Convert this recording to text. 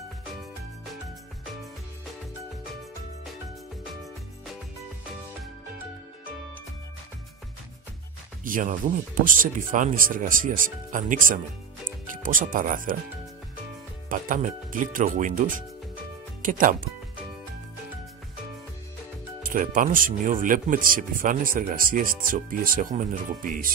Για να δούμε πόσες επιφάνειες εργασίας ανοίξαμε και πόσα παράθυρα, πατάμε πλήκτρο Windows και Tab. Στο επάνω σημείο βλέπουμε τις επιφάνειες εργασίας τις οποίες έχουμε ενεργοποιήσει.